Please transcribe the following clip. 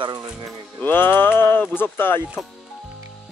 와, 무섭다 이 턱.